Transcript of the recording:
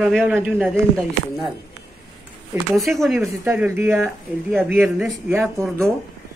Me hablan de una adenda adicional. El Consejo Universitario el día viernes ya acordó